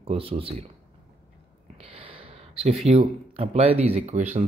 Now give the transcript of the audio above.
equals to 0. So if you apply these equations,